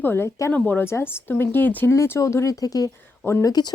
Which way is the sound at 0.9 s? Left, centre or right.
Left.